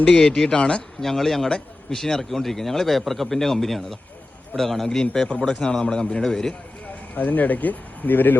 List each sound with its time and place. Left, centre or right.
0.0 s a man's voice: centre
0.9 s a man's voice: centre
1.5 s a man's voice: centre
2.0 s a man's voice: centre
7.2 s speech: left